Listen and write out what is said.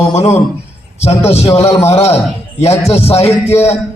म्हणून संत सेवालाल महाराज यांचं साहित्य.